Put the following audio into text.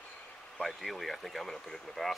Ideally, I think I'm going to put it in the bathroom.